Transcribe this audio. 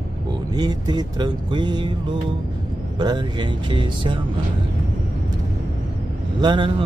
Bonito e tranquilo pra gente se amar.